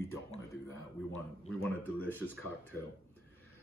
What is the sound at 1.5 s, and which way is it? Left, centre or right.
Speech, centre.